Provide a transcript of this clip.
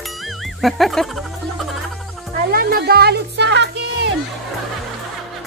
Ala, nagalit sa akin.